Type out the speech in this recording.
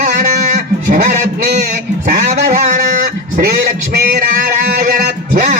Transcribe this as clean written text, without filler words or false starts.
శుభలగ్నే సావధాన శ్రీలక్ష్మీనారాయణ.